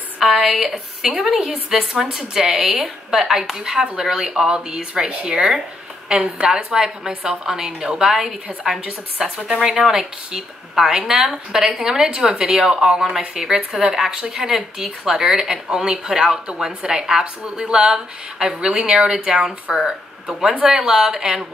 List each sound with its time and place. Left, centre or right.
0.2 s a woman's voice: centre